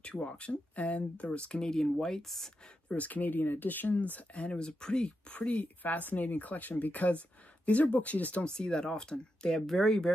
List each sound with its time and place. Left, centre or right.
0.0 s speech: left; by 2.5 s centre
2.9 s speech: left
5.6 s speech: left
8.5 s speech: centre